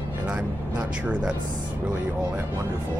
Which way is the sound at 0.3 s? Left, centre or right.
Centre.